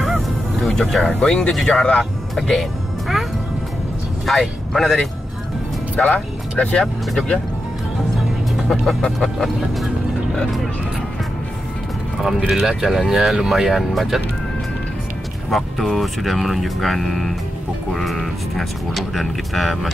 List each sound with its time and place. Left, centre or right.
0.0 s music: centre
1.0 s speech: centre
1.8 s speech: left
2.3 s speech: centre
4.3 s speech: centre
6.0 s speech: left
8.6 s speech: centre
12.4 s speech: centre
13.7 s speech: centre
15.5 s speech: centre